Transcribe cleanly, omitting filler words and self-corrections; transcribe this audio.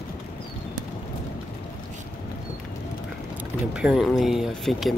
And apparently, I think it